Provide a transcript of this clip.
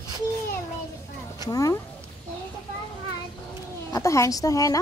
हाँ, तो हैंड्स तो है ना।